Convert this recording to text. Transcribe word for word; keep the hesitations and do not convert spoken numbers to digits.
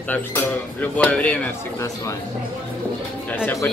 Так что в любое время всегда с вами. Сейчас я.